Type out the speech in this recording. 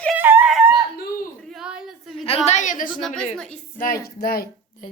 Да ну! Реально це медаль. А ну дай я даже І тут намалюю. написано ІС. Дай, дай.